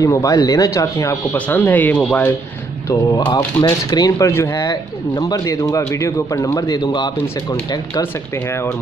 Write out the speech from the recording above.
ये मोबाइल लेना चाहते हैं, आपको पसंद है ये मोबाइल, तो आप, मैं स्क्रीन पर जो है नंबर दे दूंगा, वीडियो के ऊपर नंबर दे दूंगा, आप इनसे कांटेक्ट कर सकते हैं और।